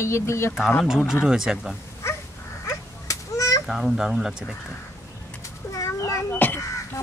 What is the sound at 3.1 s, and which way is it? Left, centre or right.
Honk, left.